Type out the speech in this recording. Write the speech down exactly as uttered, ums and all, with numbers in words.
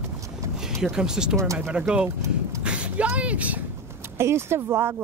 Here comes the storm. I better go. Yikes! I used to vlog.